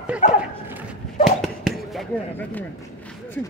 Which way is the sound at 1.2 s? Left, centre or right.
Centre.